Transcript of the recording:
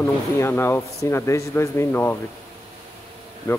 Não vinha na oficina desde 2009. Meu